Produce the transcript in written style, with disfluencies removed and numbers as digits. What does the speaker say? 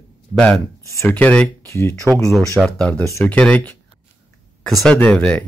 Ben sökerek, ki çok zor şartlarda sökerek kısa devre.